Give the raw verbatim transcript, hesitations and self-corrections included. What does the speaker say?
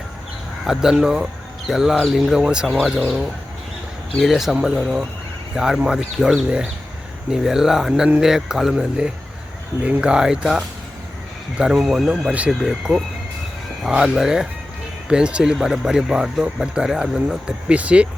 ಅದನ್ನು ಎಲ್ಲ ಲಿಂಗವ ಸಮಾಜವರು, ವೀರ ಸಮಾಜದವರು ಯಾರ ಮಾತು ಕೇಳದೆ ನೀವೆಲ್ಲ ಹನ್ನೊಂದನೇ ಕಾಲಮಿನಲ್ಲಿ ಲಿಂಗಾಯತ ಧರ್ಮವನ್ನು ಬರೆಸಬೇಕು. ಆದರೆ ಪೆನ್ಸಿಲ್ ಬರ ಬರಿಬಾರ್ದು, ಬರ್ತಾರೆ, ಅದನ್ನು ತಪ್ಪಿಸಿ.